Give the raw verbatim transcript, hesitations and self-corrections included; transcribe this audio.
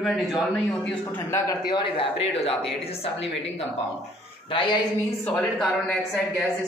में डिजॉल्व नहीं होती, उसको ठंडा करती है और इवेपोरेट हो जाती है। It is a sublimating compound. Dry ice means solid carbon dioxide gas.